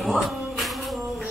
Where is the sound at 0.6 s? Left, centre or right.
Centre.